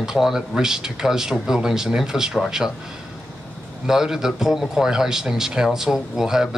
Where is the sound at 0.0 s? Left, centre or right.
Centre.